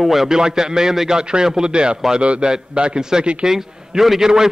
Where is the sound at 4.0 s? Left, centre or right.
Centre.